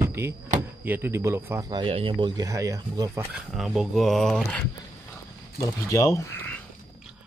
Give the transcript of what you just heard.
City, yaitu di Boulevard Rayanya BGH ya, Boulevard Bogor Balap Hijau.